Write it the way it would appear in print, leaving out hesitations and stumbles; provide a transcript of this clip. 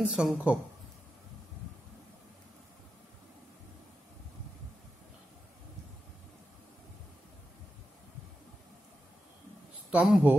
সংখ্যক স্তম্ভ।